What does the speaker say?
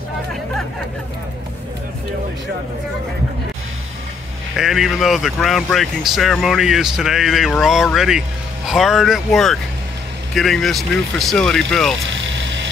And even though the groundbreaking ceremony is today, they were already hard at work getting this new facility built.